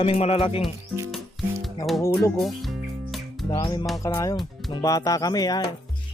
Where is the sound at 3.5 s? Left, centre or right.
Left.